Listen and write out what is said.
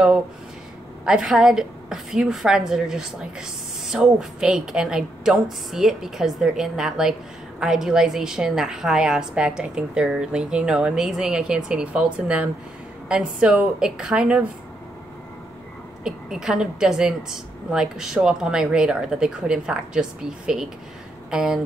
So I've had a few friends that are just like so fake, and I don't see it because they're in that like idealization, that high aspect. I think they're like, you know, amazing. I can't see any faults in them. And so it kind of doesn't like show up on my radar that they could in fact just be fake. And